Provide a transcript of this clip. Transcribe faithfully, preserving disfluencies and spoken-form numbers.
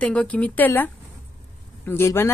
Tengo aquí mi tela y el van.